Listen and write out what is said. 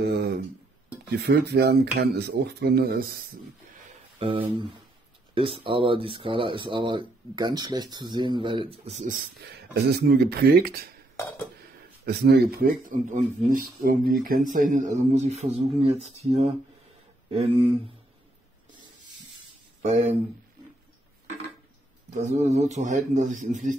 gefüllt werden kann, ist auch drin, ist aber, die Skala ist aber ganz schlecht zu sehen, weil es ist nur geprägt. Es ist nur geprägt und nicht irgendwie gekennzeichnet. Also muss ich versuchen jetzt hier das so zu halten, dass ich ins Licht